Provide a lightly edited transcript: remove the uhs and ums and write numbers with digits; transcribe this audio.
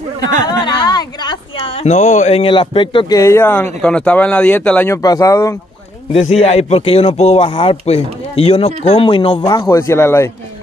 Adorada, gracias. No, en el aspecto que ella, cuando estaba en la dieta el año pasado, decía, ay, ¿por qué yo no puedo bajar, pues? Y yo no como y no bajo, decía la Lai.